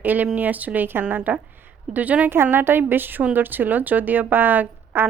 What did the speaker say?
এলেম নিয়ে আসছিল এই খেলনাটা। দুজনের খেলনাটাই বেশ সুন্দর ছিল, যদিও বা।